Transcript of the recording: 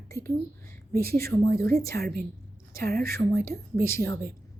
থেকেও বেশি সময় ধরে ছাড়বেন, ছাড়ার সময়টা বেশি হবে।